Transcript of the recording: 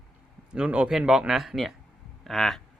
รุ่น Open Box นะเนี่ย